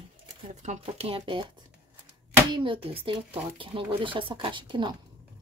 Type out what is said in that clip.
Vai ficar um pouquinho aberto. Ih, meu Deus, tem um toque. Não vou deixar essa caixa aqui, não.